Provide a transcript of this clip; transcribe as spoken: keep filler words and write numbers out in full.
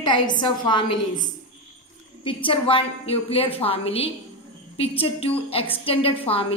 Types of families. Picture one, nuclear family. Picture two, extended family.